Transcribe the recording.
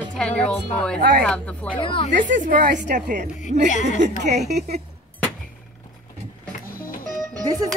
10-year-old boys to have the flow. This is where I step in. Yeah. Okay. This is